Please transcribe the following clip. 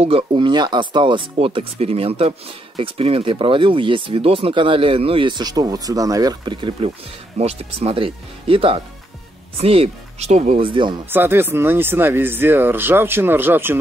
У меня осталось от эксперимента. Эксперимент я проводил, есть видос на канале. Ну, если что, вот сюда наверх прикреплю. Можете посмотреть. Итак, с ней что было сделано? Соответственно, нанесена везде ржавчина. Ржавчину